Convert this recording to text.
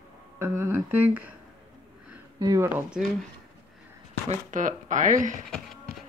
And then I think maybe what I'll do with the eye.